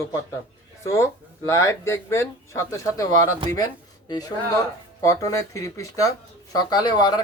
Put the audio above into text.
Dupatta. So live দেখবেন, সাথে সাথে অর্ডার দিবেন। এই সুন্দর কটনের থ্রি পিসটা সকালে অর্ডার।